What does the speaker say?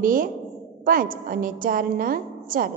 2 5 અને 4ના 4.